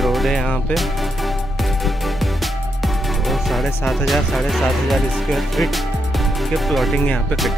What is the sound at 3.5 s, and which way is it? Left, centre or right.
Speech, centre.